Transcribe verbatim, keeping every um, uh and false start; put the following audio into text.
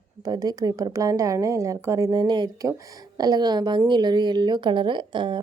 അപ്പോൾ ഇത് creeper plant ആണ്, എല്ലാവർക്കും അറിയുന്നത് തന്നെയായിരിക്കും. നല്ല ഭംഗിയുള്ളൊരു യെല്ലോ കളറ്.